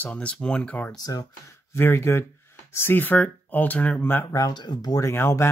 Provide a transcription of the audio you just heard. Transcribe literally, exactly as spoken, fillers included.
On this one card. So very good. Seifert, alternate route of boarding Albaz.